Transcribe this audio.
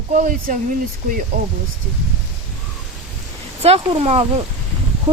Околицях Вінницької області. Це хурма.